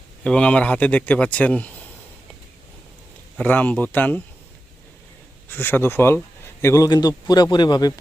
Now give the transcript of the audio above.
এবং আমার হাতে দেখতে পাচ্ছেন রামবুতান, সুস্বাদু ফল। এগুলো কিন্তু পুরোপুরিভাবে